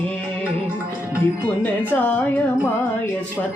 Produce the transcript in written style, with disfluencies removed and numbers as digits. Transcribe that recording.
दिपून जाय माय.